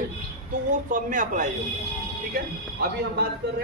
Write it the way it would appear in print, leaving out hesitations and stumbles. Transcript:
तो वो सब में अप्लाई होगा, ठीक है। अभी हम बात कर रहे हैं।